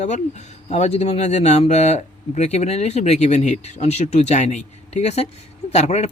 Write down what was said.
আবার যদি মনে করেন যে না, আমরা ব্রেক ইভেন এসে break even hit, 1:2 যায় নাই, ঠিক আছে, তারপরে এটা।